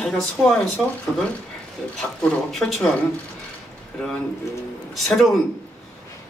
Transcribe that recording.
자기가 소화해서 그걸 밖으로 표출하는 그런 새로운.